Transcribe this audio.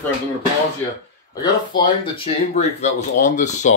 Friends, I'm gonna pause you. I gotta find the chain brake that was on this saw.